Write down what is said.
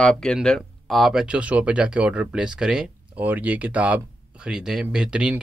आपके अंदर, आप HO store पर जाके ऑर्डर प्लेस करें और ये किताब ख़रीदें, बेहतरीन।